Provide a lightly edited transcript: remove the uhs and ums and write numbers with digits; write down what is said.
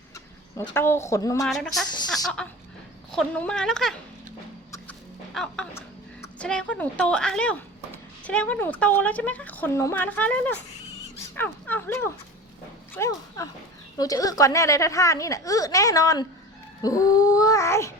หนูโตขนหนูมาแล้วนะคะเอาเอาเอาขนหนูมาแล้วค่ะ เอาเอาแสดงว่าหนูโตอ่ะเร็ว แสดงว่าหนูโตแล้วใช่ไหมคะขนหนูมานะคะเร็วเร็วเอาเอาเร็ว เร็วเอาหนูจะอื้อก่อนแน่เลยถ้าท่านี้นะอื้อแน่นอนโอ้ย